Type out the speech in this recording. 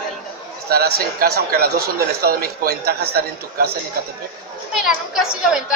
Estarás en casa, aunque las dos son del Estado de México. ¿Ventaja estar en tu casa en Ecatepec? Mira, nunca ha sido ventaja.